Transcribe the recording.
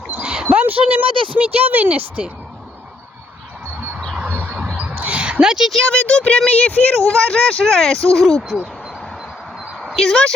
Вам що, нема де сміття винести? Значить, я веду прямий ефір у ваш РАЕС, у групу. І з вашим